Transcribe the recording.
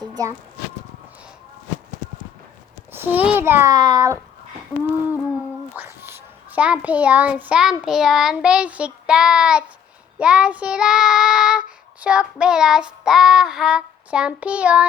Başlayacağım. Şiira. Şampiyon, şampiyon Beşiktaş. Yaşila çok biraz daha şampiyon.